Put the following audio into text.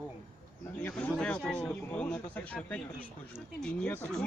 Я хочу заяву написати, що опять перешкоджують. І ніяких.